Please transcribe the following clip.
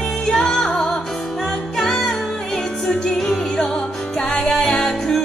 よ。赤い月色輝く。